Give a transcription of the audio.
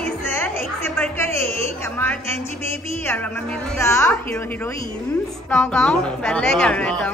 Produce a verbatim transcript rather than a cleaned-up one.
আহিছে এক সে বঢ়কৰ এক, আমাৰ এনজি বেবী আৰু আমাৰ মৃদুল দা হিৰ' হিৰইনছ। নগাঁও বেলেগ আৰু একদম।